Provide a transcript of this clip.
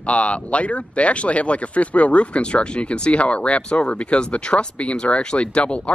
lighter. They actually have like a fifth wheel roof construction. You can see how it wraps over because the truss beams are actually double